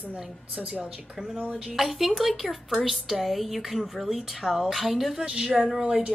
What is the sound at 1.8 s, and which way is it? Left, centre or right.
A woman's voice, centre.